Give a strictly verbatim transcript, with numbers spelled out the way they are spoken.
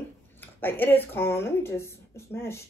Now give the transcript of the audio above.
Like, it is calm. Let me just, it's mad.